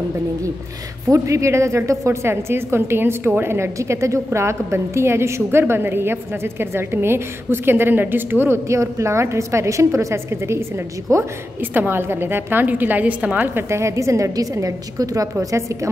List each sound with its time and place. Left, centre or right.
1.0 s a woman's voice: right
8.6 s a woman's voice: right
11.7 s a woman's voice: right
13.7 s a woman's voice: right